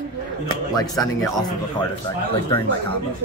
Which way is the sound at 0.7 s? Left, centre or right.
Centre.